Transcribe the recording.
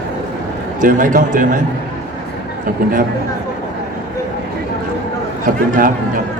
เจอไหมกล้องเจอไหม ขอบคุณครับ ขอบคุณครับขอบคุณครับ